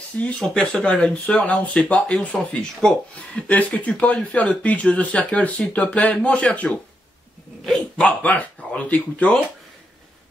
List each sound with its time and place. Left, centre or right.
0.1 s speech: centre
8.0 s speech: centre